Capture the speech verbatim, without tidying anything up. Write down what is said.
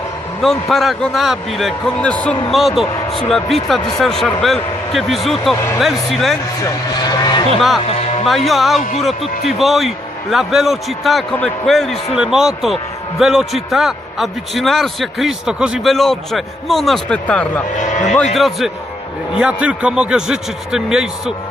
Non paragonabile con nessun modo sulla vita di San Charbel, che è vissuto nel silenzio. Ma, ma io auguro a tutti voi la velocità come quelli sulle moto, velocità, avvicinarsi a Cristo così veloce, non aspettarla. Moi drodzy, ja tylko mogę życzyć w tym miejscu.